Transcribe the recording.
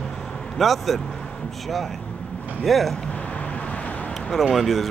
Nothing. I'm shy. Yeah. I don't want to do this.